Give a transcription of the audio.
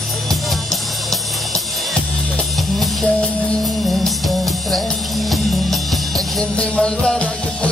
Mi jardín está tranquilo, hay gente malvada que puede.